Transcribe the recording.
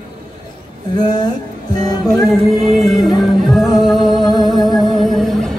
रक्तवर्ण।